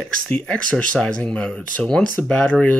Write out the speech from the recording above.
The exercising mode. So once the battery